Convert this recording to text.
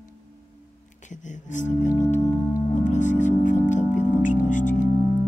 Kiedy wystawiono tu obraz Jezu, ufam Tobie w łączności.